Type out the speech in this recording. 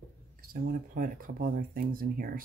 Because I want to put a couple other things in here.